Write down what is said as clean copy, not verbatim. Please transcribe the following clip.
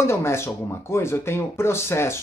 Quando eu meço alguma coisa, eu tenho processo.